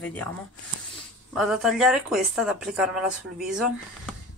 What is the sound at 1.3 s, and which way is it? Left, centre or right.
Speech, centre.